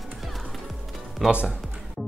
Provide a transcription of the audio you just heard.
Nossa.